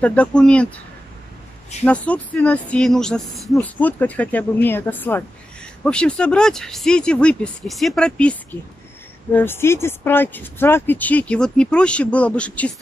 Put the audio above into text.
Этот документ на собственность, ей нужно, ну, сфоткать хотя бы, мне отослать. В общем, собрать все эти выписки, все прописки, все эти справки, чеки. Вот не проще было бы, чтобы чисто